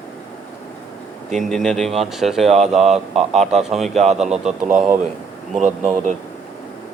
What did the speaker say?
3 দিনের রিমান্ড শেষে আজ আট আসামিকে আদালতে তোলা হবে। মুরাদনগরের।